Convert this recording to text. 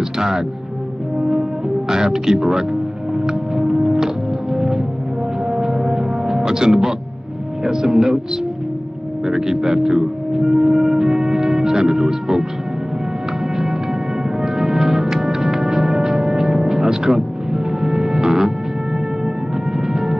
His tag. I have to keep a record. What's in the book? He has some notes. Better keep that, too. Send it to his folks. How's Crunk? Uh-huh.